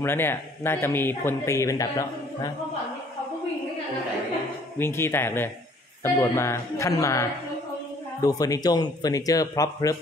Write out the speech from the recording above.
แล้วเนี่ย น่าจะมีพลตรีเป็นดับแล้วฮะ เขาบอกนี่เขาก็วิ่งเหมือนกันนะ วิ่งขี้แตกเลยตำรวจมาท่านมา ดูเฟอร์นิเจอร์ prop เพลิบ